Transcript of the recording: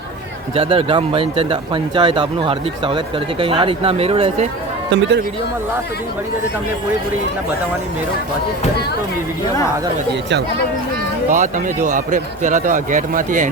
જાદર ગ્રામ પંચાયત આપનું હાર્દિક સ્વાગત કરે છે. કંઈ આ રીતના મેળો રહેશે. તો મિત્રો, વિડીયોમાં લાસ્ટ સુધી બની રહેશે, તમને પૂરેપૂરી રીતના બતાવવાની મેળો કોશિશ કરીશ. તો વિડીયોમાં આગળ વધીએ, ચાલો. તો આ તમે જો, આપણે પહેલાં તો આ ગેટમાંથી.